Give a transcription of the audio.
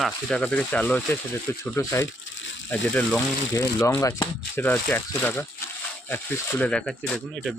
80 টাকা থেকে চালু হচ্ছে, সেটা একটু ছোটো সাইজ। আর যেটা লং লং আছে সেটা হচ্ছে 100 টাকা। এক পিস খুলে দেখাচ্ছি, দেখুন এটা।